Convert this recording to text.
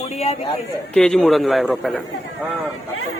KG 350 రూపాయలు.